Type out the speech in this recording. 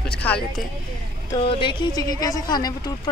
कुछ खा लेते हैं। तो देखिए चिकी कैसे खाने पे टूट पड़।